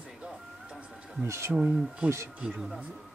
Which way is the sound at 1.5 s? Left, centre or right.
Right.